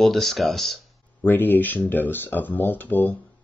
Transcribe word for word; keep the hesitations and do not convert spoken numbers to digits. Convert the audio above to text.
We'll discuss radiation dose of multiple.